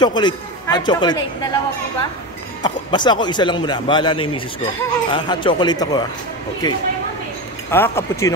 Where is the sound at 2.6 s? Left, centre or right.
Centre.